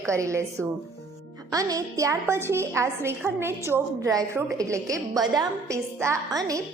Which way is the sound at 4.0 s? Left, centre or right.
Right.